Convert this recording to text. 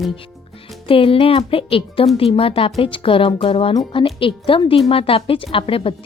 તેલને આપણે એકદમ ધીમા તાપે જ ગરમ કરવાનું અને એકદમ ધીમા તાપે જ આપણે બધી.